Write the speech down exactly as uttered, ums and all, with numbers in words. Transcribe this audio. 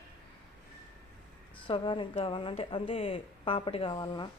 సగానికి కావాలంటే అంటే పాపటి కావాలన్నా.